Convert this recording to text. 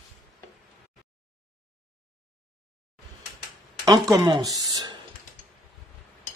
On commence.